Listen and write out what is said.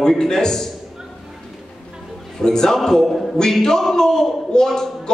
Weakness. For example, we don't know what